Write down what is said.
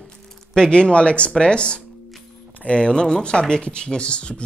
Peguei no AliExpress. Eu não sabia que tinha esse tipo.